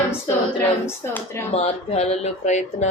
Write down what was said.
స్తోత్రం, స్తోత్రం. మార్గాలలో ప్రయత్నాలు.